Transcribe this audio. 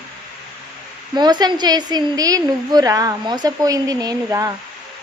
మోసం చేసింది నువ్వురా, మోసపోయింది నేనురా.